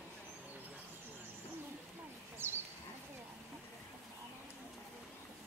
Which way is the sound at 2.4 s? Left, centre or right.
Right.